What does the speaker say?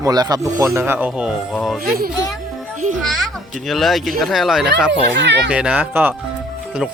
หมดแล้วครับทุกคนนะครับโอ้โหก็กิน กินกันเลยกินกันให้อร่อยนะครับผมโอเคนะก็ สนุก